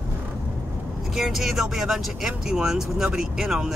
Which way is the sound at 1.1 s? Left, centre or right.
Centre.